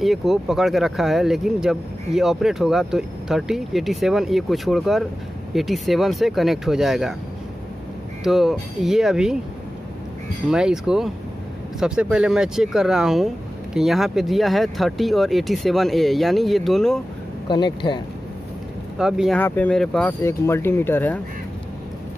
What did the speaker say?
ए को पकड़ के रखा है, लेकिन जब ये ऑपरेट होगा तो 30 87A को छोड़कर 87 से कनेक्ट हो जाएगा। तो ये अभी मैं इसको सबसे पहले मैं चेक कर रहा हूँ कि यहाँ पे दिया है 30 और 87A, यानी ये दोनों कनेक्ट हैं। अब यहाँ पे मेरे पास एक मल्टीमीटर है।